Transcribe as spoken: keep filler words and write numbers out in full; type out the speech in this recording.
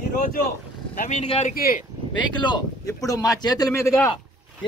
ఈరోజు నవీన్ గారికి వెహికల్ ఇప్పుడు మా చేతుల మీదుగా.